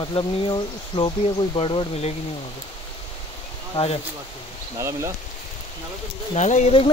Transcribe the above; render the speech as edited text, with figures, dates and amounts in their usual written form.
मतलब नहीं है, स्लोप ही है, कोई बर्ड वर्ड मिलेगी नहीं वहाँ पे। आ जा। नाला मिला? नाला ये देखना।